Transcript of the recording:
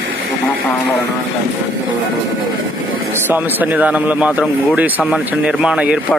స్వామి సన్నిధానంలో మాత్రం గుడికి సంబంధించిన నిర్మాణ ఏర్పాటు.